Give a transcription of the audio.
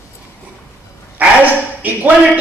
As equality.